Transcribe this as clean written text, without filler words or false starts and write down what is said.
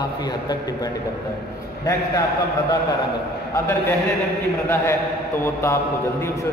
काफ़ी हद तक डिपेंड करता है। नेक्स्ट आपका मृदा का रंग। अगर गहरे रंग की मृदा है तो वो ताप को जल्दी अवशोषित।